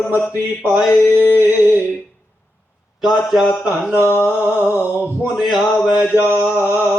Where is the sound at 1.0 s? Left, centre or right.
Left.